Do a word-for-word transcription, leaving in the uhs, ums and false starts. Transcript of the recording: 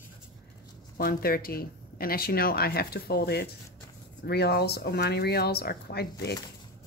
one thirty. And as you know, I have to fold it. Rials, Omani rials are quite big.